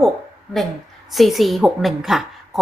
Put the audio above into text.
61 4461 ค่ะ